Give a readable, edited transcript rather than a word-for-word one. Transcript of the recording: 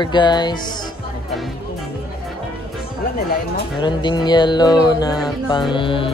Guys. Meron ding yellow na pang.